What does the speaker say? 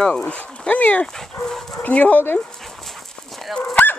Nose. Come here. Can you hold him?